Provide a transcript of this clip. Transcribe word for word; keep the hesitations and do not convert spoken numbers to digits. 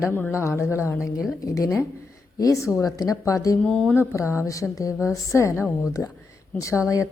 കടമുള്ള ആളുകളാണെങ്കിൽ ഇതിനെ ഈ സൂറത്തിനെ പതിമൂന്ന് പ്രാവശ്യം ദിവസേന ഓതുക. ഇൻഷാ അല്ലാഹ്.